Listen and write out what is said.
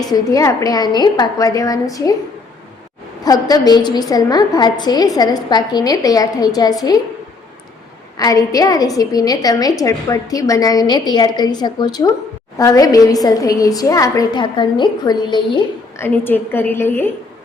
સુધી આપણે આને પાકવા દેવાનું છે. ફક્ત બે જ વિસલમાં ભાત છે એ સરસ પાકીને તૈયાર થઈ જશે. આ રીતે આ રેસીપીને તમે ઝટપટથી બનાવીને તૈયાર કરી શકો છો. હવે બે વિસલ થઈ ગઈ છે. આપણે ઢાંકણને ખોલી લઈએ અને ચેક કરી લઈએ.